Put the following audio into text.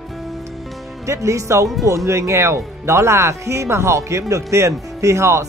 Triết lý sống của người nghèo đó là khi mà họ kiếm được tiền thì họ